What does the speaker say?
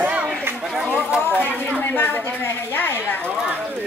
ไม่บ้าจะไปให้ย่ายล่ะ